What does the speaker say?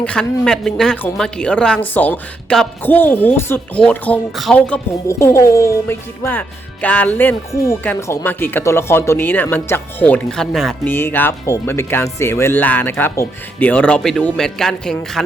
ขันแมตช์หนึ่งนะฮะของมากิร่าง 2 กับคู่หูสุดโหดของเขาครับผมโอ้โหไม่คิดว่าการเล่นคู่กันของมากิกับตัวละครตัวนี้เนี่ยมันจะโหดถึงขนาดนี้ครับผมไม่เป็นการเสียเวลานะครับผมเดี๋ยวเราไปดูแมตช์การแข่งขัน